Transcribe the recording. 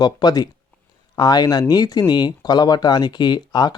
గొప్పది. ఆయన నీతిని కొలవటానికి.